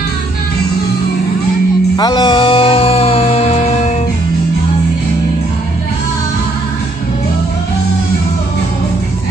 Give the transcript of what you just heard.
Halo.